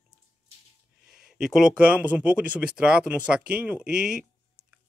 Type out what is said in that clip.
E colocamos um pouco de substrato no saquinho e